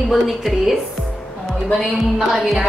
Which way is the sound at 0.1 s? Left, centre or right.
Centre.